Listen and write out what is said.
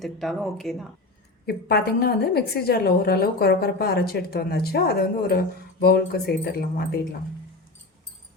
எடுத்துக்கிட்டாலும் ஓகே தான். இப்போ பார்த்திங்கன்னா வந்து மிக்ஸி ஜாரில் ஓரளவு கொரகொரப்பாக அரைச்சி எடுத்து வந்தாச்சு. அதை வந்து ஒரு பவுலுக்கு சேர்த்துடலாம், மாற்றிடலாம்.